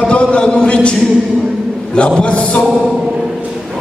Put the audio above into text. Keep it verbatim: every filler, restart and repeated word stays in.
Donne la nourriture, la boisson.